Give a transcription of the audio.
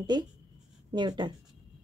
Newton.